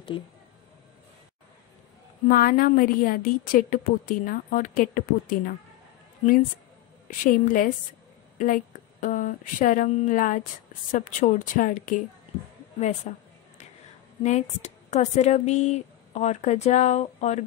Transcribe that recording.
माना मर्यादी चेट्ट पोतीना और केट्ट पोतीना means shameless, like शर्म लाज सब छोड़ छाड़ के वैसा। नेक्स्ट, कसरबी और कजाव और।